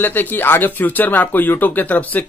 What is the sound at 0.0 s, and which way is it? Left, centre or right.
Speech, left.